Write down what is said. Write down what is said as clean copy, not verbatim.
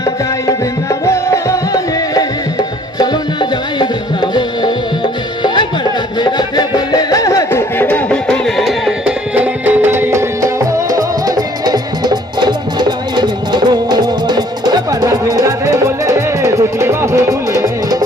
যাই বৃন্দাবনে, চলো না যাই বৃন্দাবনে। একবার রাধে রাধে বলে দুটি বাহু তুলে, চলো না যাই বৃন্দাবনে, চলো না যাই বৃন্দাবনে। একবার রাধে রাধে বলে দুটি বাহু তুলে।